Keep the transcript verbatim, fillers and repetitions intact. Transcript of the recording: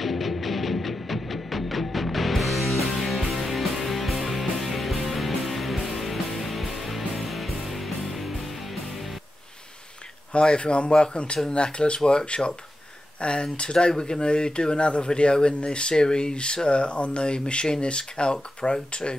Hi everyone, welcome to the Knackler's Workshop, and today we're going to do another video in the series uh, on the Machinist Calc Pro two.